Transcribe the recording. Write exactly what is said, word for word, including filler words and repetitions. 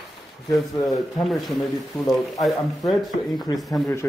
Because the temperature may be too low. I, I'm afraid to increase temperature.